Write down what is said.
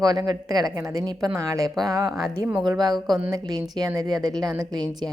കോലം കെട്ട് കിടക്കണം. അതിനിപ്പോൾ നാളെ. അപ്പോൾ ആ ആദ്യം മുകൾ ഭാഗമൊക്കെ ഒന്ന് ക്ലീൻ ചെയ്യാൻ കരുതി അതെല്ലാം ഒന്ന് ക്ലീൻ ചെയ്യാം.